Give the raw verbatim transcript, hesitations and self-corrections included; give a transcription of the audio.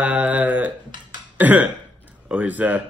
Uh, oh, his, uh,